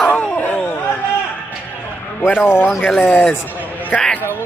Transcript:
Güero Ángeles.